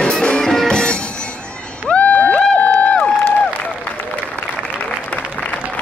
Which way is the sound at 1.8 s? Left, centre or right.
Left.